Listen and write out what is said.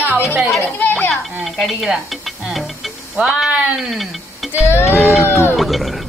Out ஆயிரு. கடிக்கிறா. 1 2. குதிரை.